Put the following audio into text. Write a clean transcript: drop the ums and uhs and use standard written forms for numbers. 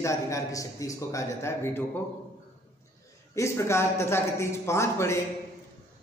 अधिकार की शक्ति इसको कहा जाता है, वीटो को। इस प्रकार तथाकथित 5 बड़े।